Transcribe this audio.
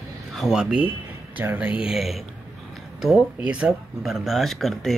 हवा भी चल रही है। तो ये सब बर्दाश्त करते।